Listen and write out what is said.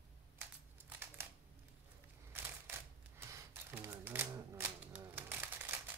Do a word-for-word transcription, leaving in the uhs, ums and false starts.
So like that, like that.